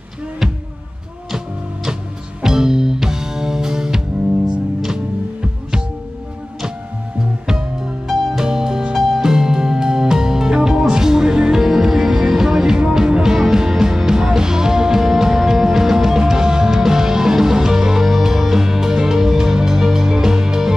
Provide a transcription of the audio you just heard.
Δεν είμαι αυτός. Κι από σπουργίτη θα γινόμουν.